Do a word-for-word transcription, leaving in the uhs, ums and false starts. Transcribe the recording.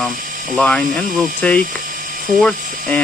line, and we'll take fourth and